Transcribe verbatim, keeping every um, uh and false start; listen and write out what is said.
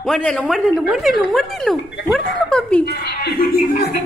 Muérdelo, muérdelo, muérdelo, muérdelo. Muérdelo, papi.